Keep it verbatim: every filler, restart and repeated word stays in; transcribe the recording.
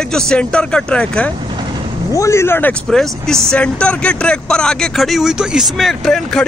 जो सेंटर का ट्रैक है वो लीलैंड एक्सप्रेस इस सेंटर के ट्रैक पर आगे खड़ी हुई, तो इसमें एक ट्रेन खड़ी।